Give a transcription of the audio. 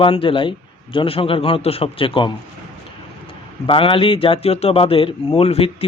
জেলায় জনসংখ্যার ঘনত্ব সবচেয়ে কম। বাঙালি জাতীয়তাবাদের মূল ভিত্তি।